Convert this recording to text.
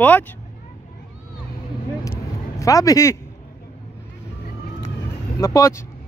Poď. Fabi. No poď.